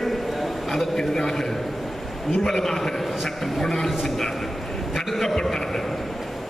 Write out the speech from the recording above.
அதற்கு எதிராக ஊர்வலமாக சட்டம் முரணாக சென்றார்கள், தடுக்கப்பட்டார்கள்.